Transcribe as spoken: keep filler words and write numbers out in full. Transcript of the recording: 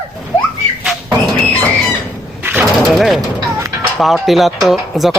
Power tiller তো যখন।